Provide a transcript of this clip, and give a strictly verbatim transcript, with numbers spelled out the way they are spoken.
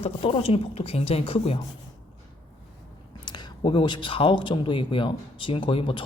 떨어지는 폭도 굉장히 크고요. 오백오십사억 정도이고요. 지금 거의 뭐.